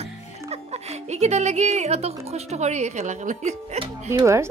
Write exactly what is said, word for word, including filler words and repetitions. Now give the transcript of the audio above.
ই কিতা লাগি অত কষ্ট করি খেলা খেলা। ভিউয়ার্স।